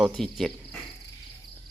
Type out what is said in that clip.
ที่ 7